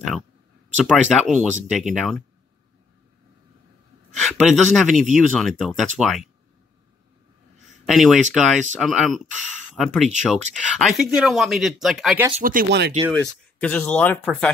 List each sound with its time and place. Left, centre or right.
0.8 s speech: centre
4.2 s speech: centre
7.8 s speech: centre
12.4 s speech: right
13.1 s speech: centre